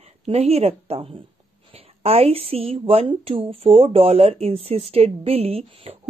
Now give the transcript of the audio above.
नहीं रखता हूँ। I see 1 2 $4, insisted Billy.